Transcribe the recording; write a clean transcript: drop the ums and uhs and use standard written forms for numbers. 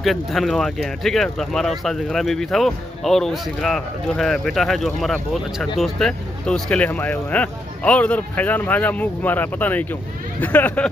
के धनगवा के हैं, ठीक है। तो हमारा उस्ताद गिरामी भी था वो, और उसी का जो है बेटा है जो हमारा बहुत अच्छा दोस्त है, तो उसके लिए हम आए हुए हैं। और उधर फैजान भाजा मुंह घुमा रहा है, पता नहीं क्यों।